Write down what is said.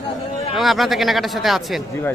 এবং আপনাদের কেনাকাটার সাথে আছেন। জি ভাই।